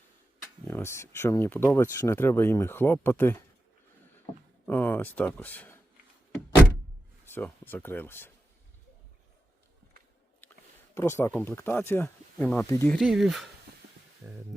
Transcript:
І ось, що мені подобається, що не треба їм хлопати. Ось так ось. Все, закрилося. Проста комплектація, нема підігрівів.